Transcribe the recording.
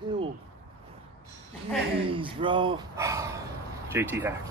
Jeez, bro. JT hack.